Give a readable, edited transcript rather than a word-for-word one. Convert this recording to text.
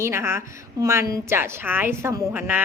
นะคะ มันจะใช้สมุหน